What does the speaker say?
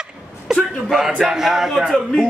Trick your brother. Tell me y'all going to a meeting.